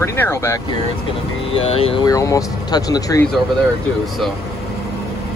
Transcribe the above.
Pretty narrow back here. It's gonna be, you know, we're almost touching the trees over there too, so.